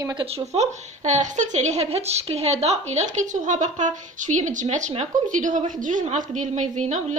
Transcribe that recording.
كما كتشوفوا حصلت عليها بهذا الشكل هذا. الا لقيتوها باقا شوية ما تجمعاتش معكم زيدوها واحد جوج معالق ديال المايزينا ولا.